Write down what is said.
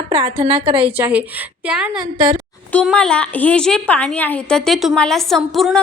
प्रार्थना करायची आहे. त्यानंतर तुम्हाला हे जे पाणी आहे तर ते तुम्हाला संपूर्ण.